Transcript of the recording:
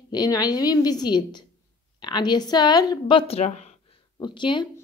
لأنه على اليمين بزيد، على اليسار بطرح. Okay.